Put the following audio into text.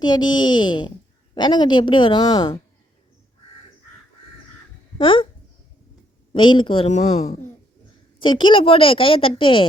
அடி வெண்ணெய்க்கட்டி எப்படி வரும்? ஆ, வெயிலுக்கு வருமோ? சரி, கீழே போடு, கையை தட்டு.